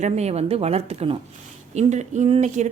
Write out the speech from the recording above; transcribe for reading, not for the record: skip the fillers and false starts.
திறமையை வந்து வளர்த்துக்கணும். இன்றைக்கி.